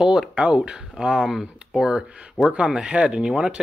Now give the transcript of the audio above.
Pull it out or work on the head, and you want to